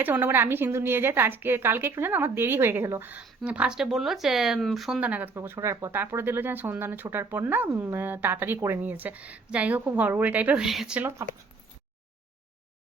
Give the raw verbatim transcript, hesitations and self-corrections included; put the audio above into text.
অন্যবারে আমি সিঁদুর নিয়ে যাই। তো আজকে কালকে একটু জানো আমার দেরি হয়ে গেছিলো। ফার্স্টে বললো যে সন্ধ্যা নাগাদ করবো ছোটার পর, তারপরে দিলো যে সন্ধ্যা ছোটার পর না, তাড়াতাড়ি করে নিয়েছে। যাই হোক, খুব হড়বড়ি টাইপের হয়ে গেছিলো।